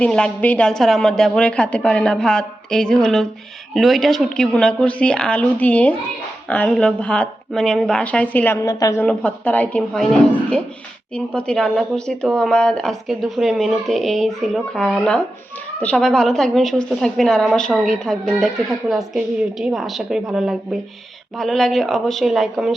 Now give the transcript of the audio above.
দিন লাগবেই, ডাল ছাড়া আমার দেবরে খেতে পারে না ভাত। এই যে হলো লইটা শুটকি ভুনা করছি আলু দিয়ে, আর হলো ভাত। মানে আমি বাসায় ছিলাম না, তার জন্য ভর্তার আইটেম হয়নি আজকে। তিন পতি রান্না করছি। তো আমার আজকে দুপুরের মেনুতে এই ছিল খানা। তো সবাই ভালো থাকবেন, সুস্থ থাকবেন, আর আমার সঙ্গেই থাকবেন। দেখতে থাকুন আজকের ভিডিওটি, আশা করি ভালো লাগবে। ভালো লাগলে অবশ্যই লাইক, কমেন্ট।